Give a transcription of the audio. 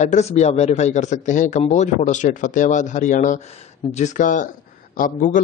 Address भी आप verify कर सकते हैं, कंबोज फोटोस्टेट फतेहाबाद हरियाणा, जिसका आप गूगल।